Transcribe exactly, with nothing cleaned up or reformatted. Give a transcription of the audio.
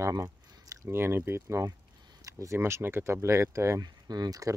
Nije ni bitno, uzimaš neke tablete, krv.